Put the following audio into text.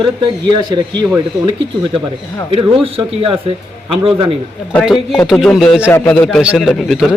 গিয়া সেটা কি হয়, এটা তো অনেক কিছু হতে পারে। এটা রহস্য কি আছে আমরাও জানি না। কতজন রয়েছে আপনাদের পেশেন্ট ভিতরে?